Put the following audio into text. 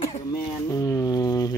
แม่น